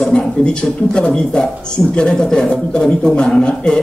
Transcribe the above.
Disarmante, dice: tutta la vita sul pianeta Terra, tutta la vita umana è